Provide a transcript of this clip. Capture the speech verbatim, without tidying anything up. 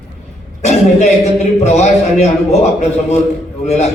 याचा एकत्रित प्रवास आणि अनुभव आपल्यासमोर ठेवलेला आहे.